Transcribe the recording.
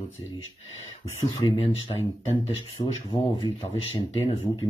Dizer isto. O sofrimento está em tantas pessoas que vão ouvir, talvez centenas, o último.